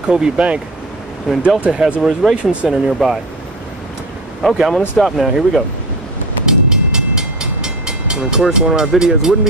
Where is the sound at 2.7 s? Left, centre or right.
Centre.